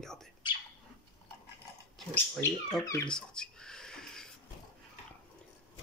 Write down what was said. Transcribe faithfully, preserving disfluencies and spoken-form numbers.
Regardez. Vous voyez, hop, il est sorti.